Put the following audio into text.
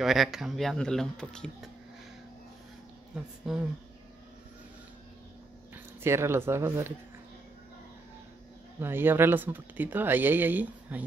Vaya cambiándole un poquito. Así. Cierra los ojos ahorita. Ahí, ábrelos un poquitito. Ahí, ahí, ahí. Ahí.